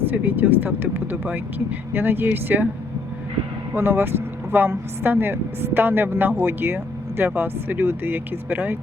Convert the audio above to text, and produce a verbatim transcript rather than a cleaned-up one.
Це відео, ставте вподобайки. Я надіюся, воно вас, вам стане, стане в нагоді для вас, люди, які збирають.